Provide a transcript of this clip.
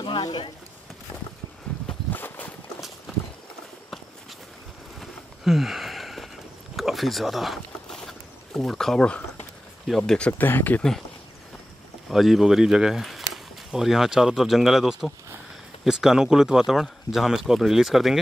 काफ़ी ज़्यादा उबड़ खाबड़, ये आप देख सकते हैं कितनी अजीब व गरीब जगह है। और यहाँ चारों तरफ जंगल है दोस्तों, इसका अनुकूलित वातावरण जहाँ हम इसको अब रिलीज़ कर देंगे।